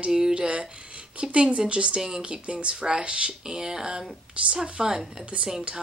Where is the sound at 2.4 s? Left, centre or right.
Right.